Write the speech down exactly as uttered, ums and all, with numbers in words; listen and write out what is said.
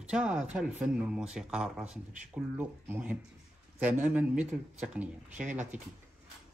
حتى حتى الفن والموسيقى والرسم، داكشي كله مهم تماما مثل التقنية، ماشي غير la technique.